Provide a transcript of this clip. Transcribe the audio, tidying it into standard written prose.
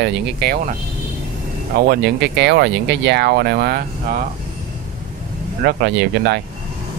Là những cái kéo nè, ở quên những cái kéo là những cái dao anh em á, đó, rất là nhiều trên đây.